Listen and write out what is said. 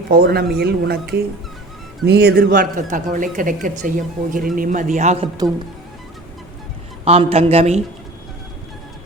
பௌர்ணமியில் உனக்கு நீ எதிர்பார்த்த தகவலை கிடைக்கச் செய்ய போகிறேன். நிம்மதியாக தூங்கு. ஆம் தங்கமே.